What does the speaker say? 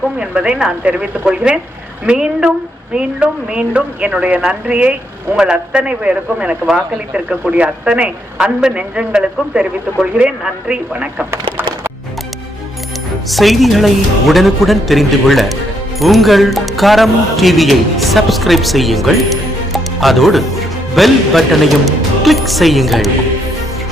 என்பதை நான் தெரிவித்துக் கொள்கிறேன். மீண்டும் மீண்டும் மீண்டும் என்னுடைய நன்றியை உங்கள் அத்தனை பேருக்கும், எனக்கு வாக்களித்திருக்கக்கூடிய அத்தனை அன்பு நெஞ்சங்களுக்கும் தெரிவித்துக் கொள்கிறேன். நன்றி, வணக்கம். செய்திகளை உடனுக்குடன் தெரிந்து கொள்ள உங்கள் கரம் டிவியை சப்ஸ்கிரைப் செய்யுங்கள். அதோடு பெல் பட்டனையும் கிளிக் செய்யுங்கள்.